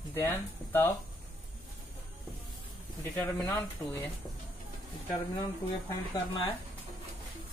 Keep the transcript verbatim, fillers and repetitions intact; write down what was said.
Then तब determinant two A determinant two A find करना है।